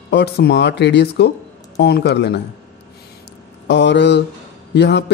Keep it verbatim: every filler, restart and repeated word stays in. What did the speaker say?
और smart radius को on कर लेना है। और यहाँ पे।